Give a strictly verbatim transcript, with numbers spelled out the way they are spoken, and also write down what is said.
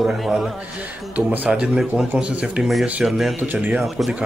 अहवाल है। तो मसाजिद में कौन कौन से सेफ्टी मेजर्स चल रहे हैं, तो चलिए आपको दिखा।